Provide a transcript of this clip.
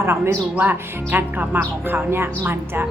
เราไม่รู้ว่าการกลับมาของเขาเนี่ยมันจะ